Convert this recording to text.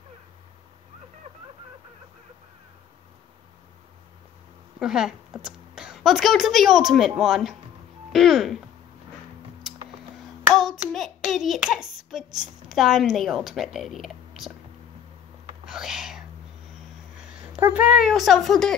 Okay, let's go to the ultimate one. Ultimate idiot test, which I'm the ultimate idiot. So, okay. Prepare yourself for the